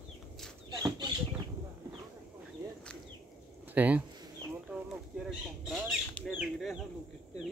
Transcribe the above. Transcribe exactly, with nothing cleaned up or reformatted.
Sí. Si otro lo quiere comprar, le regresa lo que usted.